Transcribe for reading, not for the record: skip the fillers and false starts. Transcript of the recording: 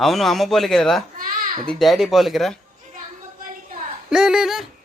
అవును, అమ్మ పోలికరా, ఇది డాడీ పోలికరా. లే లే లే.